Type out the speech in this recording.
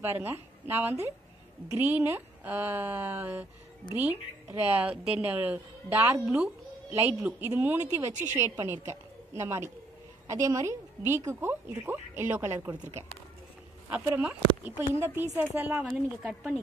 பாருங்கள், நான் வந்து green, then dark blue, light blue இது மூணுத்தையும் வச்சு ஷேட் பண்ணியிருக்கேன் இந்த மாதிரி. அதே மாதிரி வீக்குக்கும் இதுக்கும் எல்லோ கலர் கொடுத்துருக்கேன். அப்புறமா இப்போ இந்த பீசஸ் எல்லாம் வந்து நீங்கள் கட் பண்ணி.